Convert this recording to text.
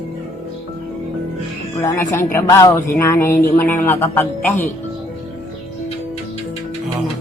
Wala na siyang trabaho, si nanay hindi man na makapagtahi.